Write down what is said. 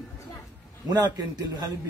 Muŋ ne ye a ke ntelu hani bii?